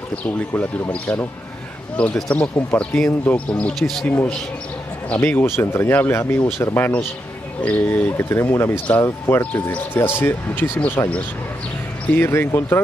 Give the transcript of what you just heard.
Público latinoamericano, donde estamos compartiendo con muchísimos amigos, entrañables amigos, hermanos, que tenemos una amistad fuerte desde hace muchísimos años, y reencontrar.